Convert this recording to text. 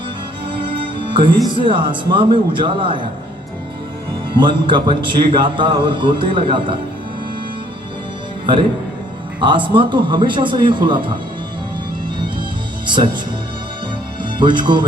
कहीं से आसमां में उजाला आया, मन का पंछी गाता और गोते लगाता। अरे, आसमां तो हमेशा से ही खुला था। सच मुझको।